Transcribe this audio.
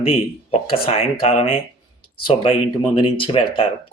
ఒక్క సాయంకాలమే సుబ్బయ్య ఇంటి ముందు నుంచి వెళ్తారు.